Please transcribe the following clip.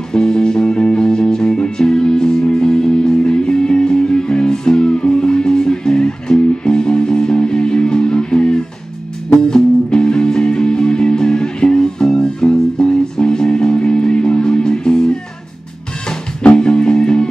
(no speech)